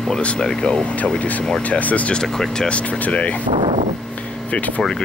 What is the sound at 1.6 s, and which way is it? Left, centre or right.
Speech, left.